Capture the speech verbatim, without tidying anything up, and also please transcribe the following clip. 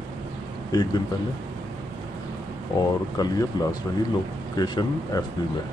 एक दिन पहले, और कल ये प्लस रही, location F B में।